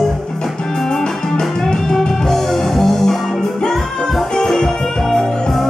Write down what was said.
Love me.